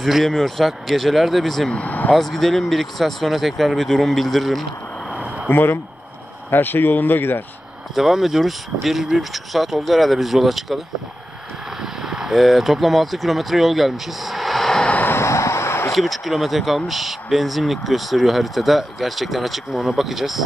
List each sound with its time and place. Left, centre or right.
0.0 s speech: centre
1.7 s speech: left
2.1 s speech: centre
5.5 s speech: left
7.9 s speech: centre
11.8 s speech: centre
15.0 s a sound: left
15.9 s speech: centre